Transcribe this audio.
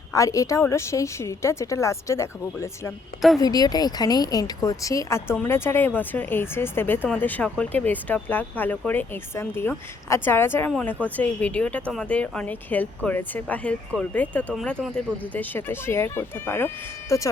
আর এটা হলো সেই সিঁড়িটা যেটা লাস্টে দেখাবো বলেছিলাম। তো ভিডিওটা এখানেই এন্ড করছি। আর তোমরা যারা এবছর এইচএস দেবে, তোমাদের সকলকে best of luck, ভালো করে এক্সাম দিও। আর যারা যারা মনে করছো এই ভিডিওটা তোমাদের অনেক হেল্প করেছে বা হেল্প করবে, তো তোমরা তোমাদের বন্ধুদের সাথে শেয়ার করতে পারো। তো।